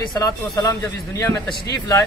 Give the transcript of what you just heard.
सलाम जब इस दुनिया में तशरीफ़ लाए।